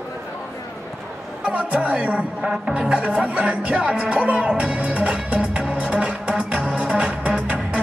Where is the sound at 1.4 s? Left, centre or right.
Right.